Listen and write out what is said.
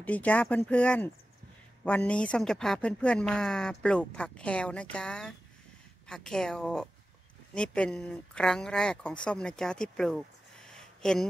ดีจ้าเพื่อนๆ วันนี้ส้มจะพาเพื่อนๆมาปลูกผักแคลนะจ๊ะ ผักแคล นี่เป็นครั้งแรกของส้มนะจ๊ะที่ปลูก เห็น